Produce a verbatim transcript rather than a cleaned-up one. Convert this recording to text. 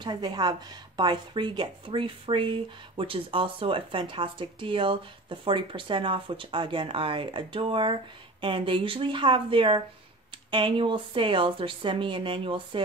Sometimes they have buy three, get three free, which is also a fantastic deal. The forty percent off, which again, I adore. And they usually have their annual sales, their semi and annual sales.